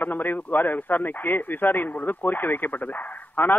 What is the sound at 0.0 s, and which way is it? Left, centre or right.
Speech, left.